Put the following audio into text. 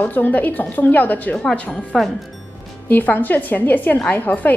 中的一种重要的植化成分，以防治前列腺癌和肺。